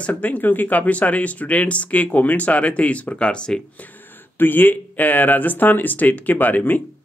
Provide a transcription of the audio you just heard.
सकते हैं, क्योंकि काफ़ी सारे स्टूडेंट्स के कमेंट्स आ रहे थे इस प्रकार से। तो ये राजस्थान स्टेट के बारे में।